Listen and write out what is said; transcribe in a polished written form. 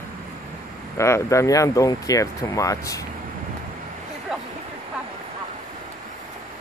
Damian don't care too much. Gabriel, take your comments off.